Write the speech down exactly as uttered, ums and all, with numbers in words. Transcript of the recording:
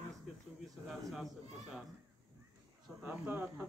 के चौबीस हजार सात सौ पचास, सतहत्तर।